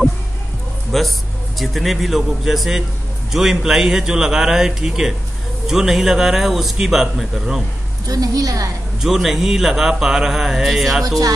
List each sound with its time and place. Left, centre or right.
0.9 s a man's voice: centre
8.1 s a woman's voice: right
9.0 s speech: centre
11.1 s a woman's voice: right